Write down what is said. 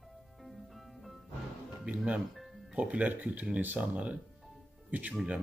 Bilmem popüler kültürün insanları 3 milyon.